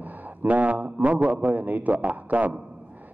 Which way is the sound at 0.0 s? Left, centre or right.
Right.